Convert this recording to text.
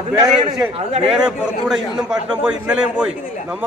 വേറെ പുറത്തൂടെ ഇന്നും ഭക്ഷണം പോയി, ഇന്നലെയും പോയി.